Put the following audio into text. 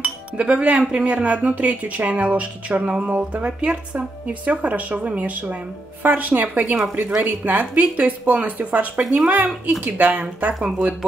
Добавляем примерно 1/3 чайной ложки черного молотого перца и все хорошо вымешиваем. Фарш необходимо предварительно отбить, то есть полностью фарш поднимаем и кидаем. Так он будет